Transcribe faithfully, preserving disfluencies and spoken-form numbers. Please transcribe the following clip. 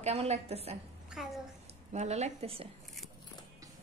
কেমন লাগতেছে? ভালো। ভালো লাগতেছে।